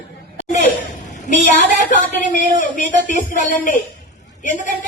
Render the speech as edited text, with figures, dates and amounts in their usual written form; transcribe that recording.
మీ ఆధార్ కార్డుని మీరు మీతో తీసుకువెళ్ళండి. ఎందుకంటే.